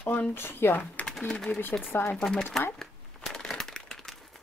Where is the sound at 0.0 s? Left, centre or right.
Left.